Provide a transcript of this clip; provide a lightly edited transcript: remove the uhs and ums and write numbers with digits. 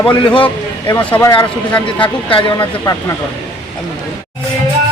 বলি হোক এবং সবাই আরও সুখী শান্তি থাকুক, তাই জগন্নাথকে প্রার্থনা করে।